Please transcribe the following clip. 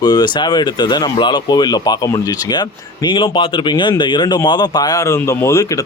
சேவை எடுத்ததை நம்மளால் கோவிலில் பார்க்க முடிஞ்சிச்சுங்க. நீங்களும் பார்த்துருப்பீங்க. இந்த 2 மாதம் தாயார் இருந்தபோது கிட்ட.